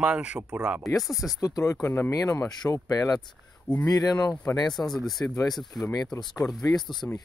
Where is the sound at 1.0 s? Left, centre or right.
Centre.